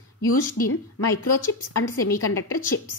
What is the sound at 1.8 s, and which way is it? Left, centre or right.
Speech, left.